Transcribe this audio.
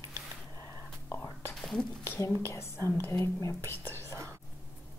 Ortadan ikiye mi kessem, direkt mi yapıştırsam?